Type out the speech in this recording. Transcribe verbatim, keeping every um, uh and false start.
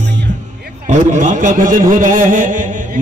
और माँ का भजन हो रहा है।